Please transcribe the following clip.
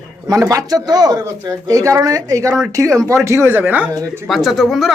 মানে বাচ্চা তো, এই কারণে ঠিক পরে ঠিক হয়ে যাবে না বাচ্চা তো বন্ধুরা।